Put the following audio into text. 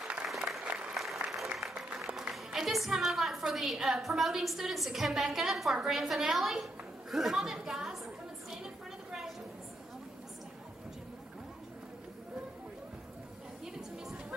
At this time, I'd like for the promoting students to come back up for our grand finale. Come on up, guys. Come and stand in front of the graduates. Give it to Mr.